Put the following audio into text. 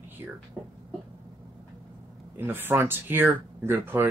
here. In the front here, you're going to put